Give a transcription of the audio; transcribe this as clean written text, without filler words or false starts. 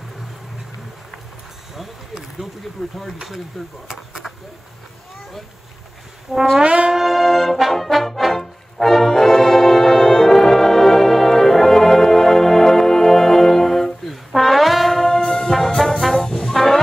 From the beginning. Don't forget to retard the second and third bars. Okay? 1, 2.